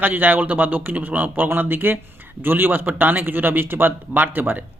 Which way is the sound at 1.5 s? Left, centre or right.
Right.